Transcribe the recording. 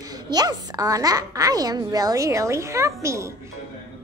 Yes, Anna, I am really, really happy.